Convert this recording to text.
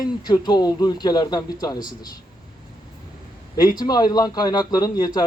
Kötü olduğu ülkelerden bir tanesidir. Eğitime ayrılan kaynakların yeterli.